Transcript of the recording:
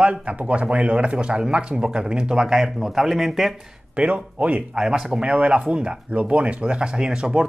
Tampoco vas a poner los gráficos al máximo porque el rendimiento va a caer notablemente, pero oye, además acompañado de la funda, lo pones, lo dejas ahí en el soporte.